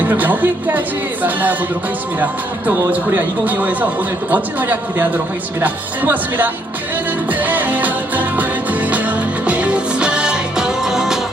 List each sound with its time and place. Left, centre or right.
0.0 s speech: right
2.9 s speech: right
7.3 s music: right